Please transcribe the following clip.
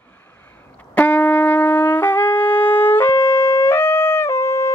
(no speech)